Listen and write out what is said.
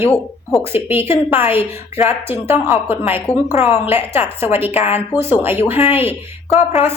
ยุ 60 ปีขึ้นไป รัฐจึงต้องออกกฎหมายคุ้มครองและจัดสวัสดิการผู้สูงอายุให้ ก็เพราะ